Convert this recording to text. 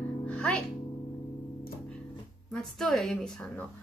はい、松任谷由実さんの。